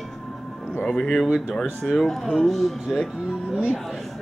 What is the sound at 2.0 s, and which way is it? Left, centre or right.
Speech, centre.